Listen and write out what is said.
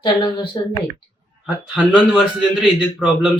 11 ವರ್ಷದಿಂದ ಐತಿ. 10-11 ವರ್ಷದಿಂದ ಇದ್ದಿದ್ ಪ್ರಾಬ್ಲಮ್.